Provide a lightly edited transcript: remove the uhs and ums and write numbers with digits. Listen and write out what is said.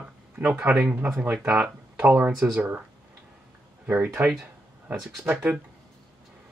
No cutting, nothing like that. Tolerances are very tight, as expected.